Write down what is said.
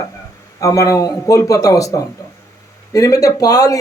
మనం కోల్పోతూ వస్తూ ఉంటాం. దీని మీద పాల్.